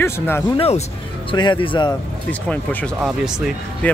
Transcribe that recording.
Years from now, who knows? So they have these coin pushers, obviously. They have